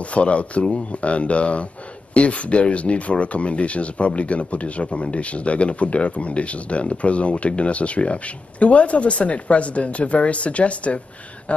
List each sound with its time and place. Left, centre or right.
0.0 s speech: left